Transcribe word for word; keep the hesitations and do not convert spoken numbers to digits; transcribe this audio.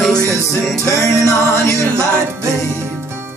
Turning on your light, babe.